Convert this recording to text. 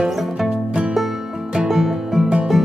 (no speech)